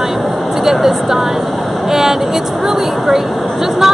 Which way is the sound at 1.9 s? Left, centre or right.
Centre.